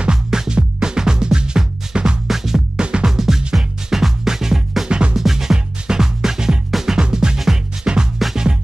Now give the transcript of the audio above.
(no speech)